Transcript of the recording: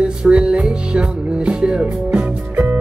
This relationship.